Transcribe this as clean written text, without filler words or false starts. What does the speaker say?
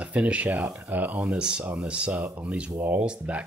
Finish out on these walls, the back.